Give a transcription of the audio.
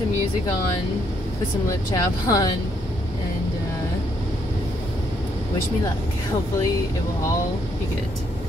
Some music on, put some lip chap on, and wish me luck. Hopefully it will all be good.